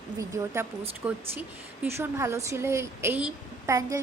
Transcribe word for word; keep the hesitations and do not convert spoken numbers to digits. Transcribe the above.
ভিডিওটা পোস্ট করছি। ভীষণ ভালো ছিল এই প্যান্ডেল।